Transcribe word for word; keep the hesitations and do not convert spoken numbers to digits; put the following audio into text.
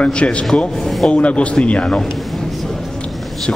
Francesco o un agostiniano?